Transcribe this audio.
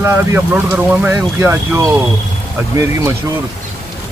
अभी अपलोड करूँगा मैं, क्योंकि आज जो अजमेर की मशहूर।